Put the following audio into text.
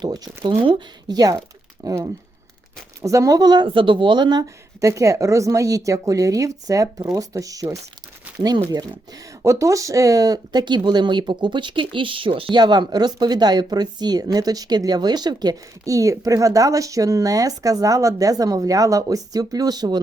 Точок. Тому я замовила, задоволена, таке розмаїття кольорів — це просто щось неймовірне. Отож, такі були мої покупочки. І що ж, я вам розповідаю про ці ниточки для вишивки і пригадала, що не сказала, де замовляла ось цю плюшеву.